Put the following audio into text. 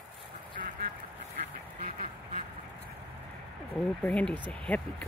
Oh, Brandy's a happy girl.